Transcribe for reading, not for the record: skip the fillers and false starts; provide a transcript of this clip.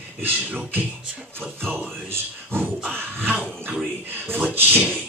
Is looking for those who are hungry for change.